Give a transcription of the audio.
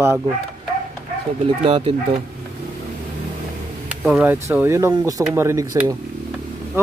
Bago. So balik natin to. Alright, so yun ang gusto ko marinig sa'yo.